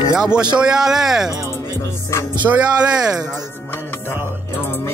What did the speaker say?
Y'all boy, show y'all ass. Show y'all ass.